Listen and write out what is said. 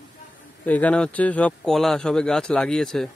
এখানে হচ্ছে সব কলা, সবে গাছ লাগিয়েছে।